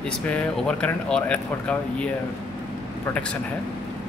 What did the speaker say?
इसमें over current और अर्थ fault का ये प्रोटेक्शन है।